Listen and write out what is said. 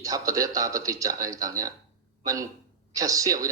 ทัปปัจจยตาปฏิจจะอะไรต่างเนี่ย มันแค่เสี้ยววิ